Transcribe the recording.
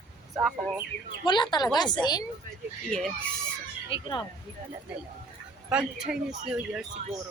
So ako, Wala talaga, as in? Yes. Ay, grabe. Wala talaga. Pag Chinese New Year siguro.